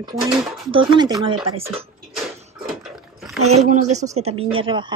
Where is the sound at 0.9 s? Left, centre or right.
Centre.